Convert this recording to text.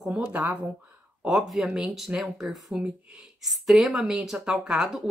Incomodavam, obviamente, né? Um perfume extremamente atalcado. O